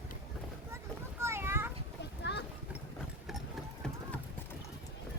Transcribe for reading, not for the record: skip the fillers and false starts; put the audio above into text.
이거 누구 거야? 내 거.